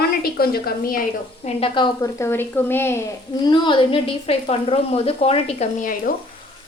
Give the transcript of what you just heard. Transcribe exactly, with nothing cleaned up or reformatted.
Quantity கொஞ்சம் கம்மியாயிடும். வெண்டைக்காவை பொறுத்த வரைக்குமே இன்னும் அது இன்னும் டீப் ஃப்ரை பண்ணுறோம் போது குவான்டிட்டி கம்மியாயிடும்.